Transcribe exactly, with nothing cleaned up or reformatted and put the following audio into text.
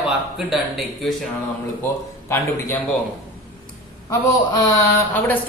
Work ഡണ്ടെ equation ആണ് നമ്മളിപ്പോ കണ്ടുപിടിക്കാൻ പോകുന്നത്. അപ്പോ അവിടെ.